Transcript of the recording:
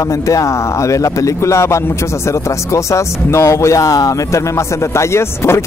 A ver la película, van muchos a hacer otras cosas. No voy a meterme más en detalles porque